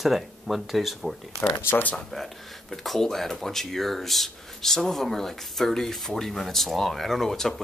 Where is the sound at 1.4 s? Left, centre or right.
Left.